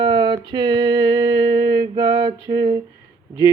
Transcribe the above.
গাছে গাছে। যে।